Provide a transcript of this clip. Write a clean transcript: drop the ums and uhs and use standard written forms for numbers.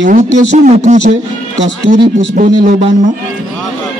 એવું તે શું મૂક્યું છે કસ્તુરી પુષ્પોને લોબાનમાં?